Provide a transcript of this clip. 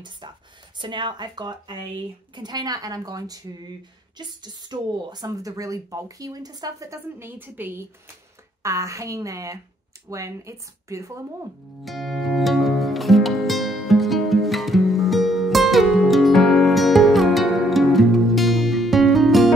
Stuff. So now I've got a container and I'm going to just store some of the really bulky winter stuff that doesn't need to be hanging there when it's beautiful and warm.